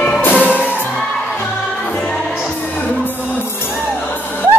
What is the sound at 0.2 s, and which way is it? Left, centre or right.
Music, left.